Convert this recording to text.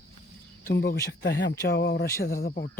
तुम्ही बघू शकता, हे आमच्या वावरा शेजारचा पावटा.